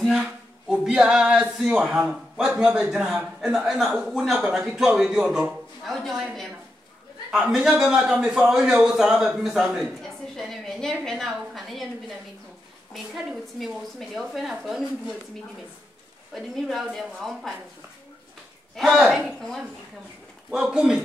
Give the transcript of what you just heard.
Obiara sin wɔ ha no, woatumi abɛgyina ha, ɛna wo ne akwadaa ketewa wei di ɔdɔ. Na wogya wɔyɛ bɛrima. Ah, menya bɛrima ka mefa wohwɛ wo saa bɛpem saa mmerɛ yi. Yɛse hwɛ ne hwɛ, nyɛ hwɛ no a woka no, ɛnyɛ no bi na meka o. Meka de wotumi wɔ so me deɛ wofrɛ no akwadaa wonim dwuma ɔtumi di m'akyi. Ɔde me wura wo dɛm a ɔmpa no so. Ɛyɛ a bɛkeka wo a mekeka mu. Waku me.